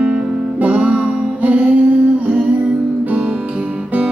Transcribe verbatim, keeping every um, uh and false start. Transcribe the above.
나의 행복이.